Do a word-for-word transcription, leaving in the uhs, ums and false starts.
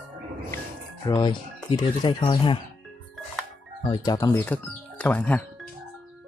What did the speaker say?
Rồi video tới đây thôi ha. Rồi chào tạm biệt các, các bạn ha.